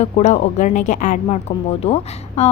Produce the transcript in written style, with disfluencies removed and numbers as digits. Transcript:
ಕೂಡ ಒಗ್ಗರಣೆಗೆ ಆ್ಯಡ್ ಮಾಡ್ಕೊಬೋದು.